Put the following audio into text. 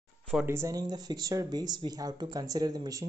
For designing the fixture base, we have to consider the machine